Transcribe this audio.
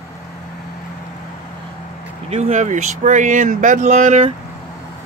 You do have your spray-in bed liner.